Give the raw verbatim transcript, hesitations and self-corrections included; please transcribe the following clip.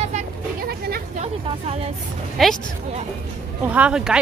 Wie gesagt, danach bedeutet das alles. Echt? Ja. Oh, Haare geil.